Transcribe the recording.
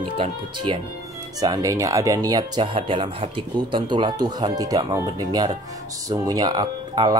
Menyanyikan pujian. Seandainya ada niat jahat dalam hatiku, tentulah Tuhan tidak mau mendengar. Sesungguhnya Allah.